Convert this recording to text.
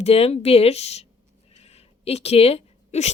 1, 2, 3.